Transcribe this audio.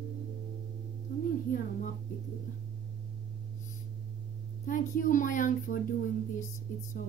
Tämä on niin hieno mappi kyllä. Thank you, Mojang, for doing this. It's so